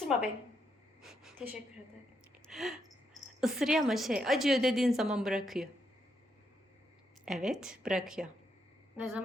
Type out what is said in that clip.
Isırma beni. Teşekkür ederim. Isırıyor ama şey acıyor dediğin zaman bırakıyor. Evet, bırakıyor. Ne zaman?